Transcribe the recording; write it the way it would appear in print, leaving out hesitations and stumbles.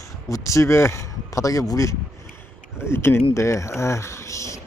웃집에 바닥에 물이 있긴 있는데.